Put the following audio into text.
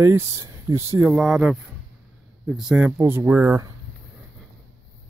You see a lot of examples where